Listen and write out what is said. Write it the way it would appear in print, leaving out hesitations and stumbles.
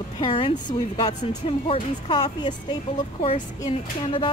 Parents, we've got some Tim Hortons coffee, a staple, of course, in Canada.